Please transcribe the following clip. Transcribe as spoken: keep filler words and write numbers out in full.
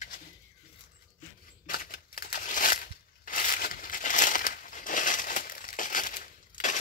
(no speech)